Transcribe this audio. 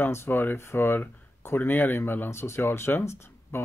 Ansvarig för koordinering mellan socialtjänst,